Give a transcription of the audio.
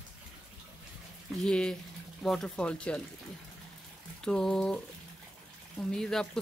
ये वाटरफॉल चल रही है। तो उम्मीद आपको।